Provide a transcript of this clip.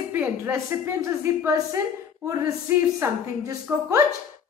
Recipient is the person who receives something, जिसको कुछ